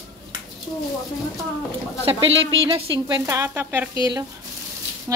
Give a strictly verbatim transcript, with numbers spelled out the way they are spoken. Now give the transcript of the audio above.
So, ano nga ta? Sa Pilipinas, fifty ata per kilo.